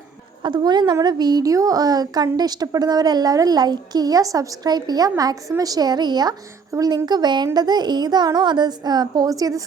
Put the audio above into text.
അതുപോലെ നമ്മുടെ വീഡിയോ കണ്ട് ഇഷ്ടപ്പെടുന്നവരെല്ലാവരും ലൈക്ക് ചെയ്യുക, സബ്സ്ക്രൈബ് ചെയ്യുക, മാക്സിമം ഷെയർ ചെയ്യുക. അതുപോലെ നിങ്ങൾക്ക് വേണ്ടത് ഏതാണോ അത് പോസ്റ്റ് ചെയ്ത്.